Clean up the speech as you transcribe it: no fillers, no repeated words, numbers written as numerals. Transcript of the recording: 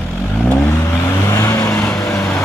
(no speech)